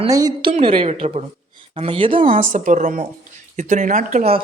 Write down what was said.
அனைத்தும் நிறைவேற்றப்படும். நம்ம எதை ஆசைப்படுறோமோ, இத்தனை நாட்களாக.